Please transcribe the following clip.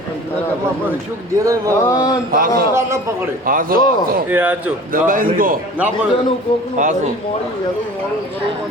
સુખ દેરે ના પકડે. હાસો હાસો. એ હાચું. દબાઈને કહો. ના પડે. બીજાનું કોકનું હાસો. ઘરી મોડી વહેલું મોડું કરવું.